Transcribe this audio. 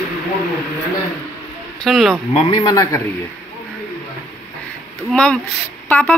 सुन लो, mummy मना कर रही है। तो पापा।